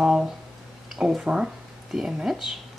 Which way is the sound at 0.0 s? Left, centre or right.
Centre.